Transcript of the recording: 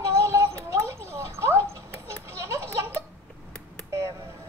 Él es muy viejo. Si tiene ciento.